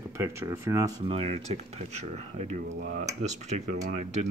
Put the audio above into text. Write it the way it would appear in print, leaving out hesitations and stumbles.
A picture. If you're not familiar, take a picture. I do a lot. This particular one I did